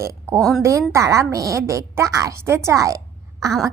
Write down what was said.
কোন দিন তারা মেয়ে দেখতে আসতে চায় আমাকে।